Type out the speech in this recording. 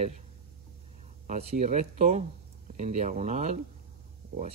Así recto, en diagonal o así.